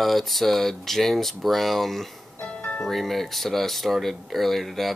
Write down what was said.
It's a James Brown remix that I started earlier today.